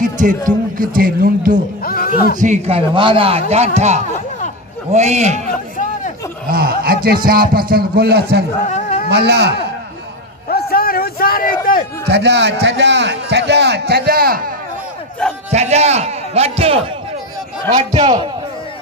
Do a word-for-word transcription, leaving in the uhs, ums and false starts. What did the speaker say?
किथे तूं किथे लुंड मूसी कर वारा जाठा वही। हाँ अचे शाह पसंद गुल हसन मला। चॾा चॾा चॾा चॾा चॾा वठ वठ।